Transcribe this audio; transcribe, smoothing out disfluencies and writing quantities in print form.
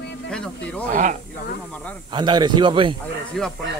Se nos tiró y la fuimos a amarrar. Anda agresiva, pues. Agresiva por la